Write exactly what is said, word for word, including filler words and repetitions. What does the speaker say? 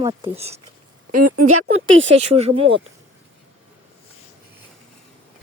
Тисяч. М, Яку тисячу, жмот?